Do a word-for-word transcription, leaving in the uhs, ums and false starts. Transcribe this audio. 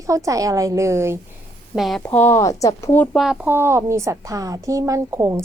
เข้าใจอะไรเลย แม้พ่อจะพูดว่าพ่อมีศรัทธาที่มั่นคง